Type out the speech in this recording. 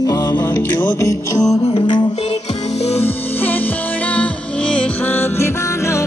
तेरी खातिर है तोड़ा ये ख्वाब दीवानों।